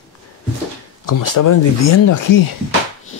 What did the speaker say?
Como estaban viviendo aquí.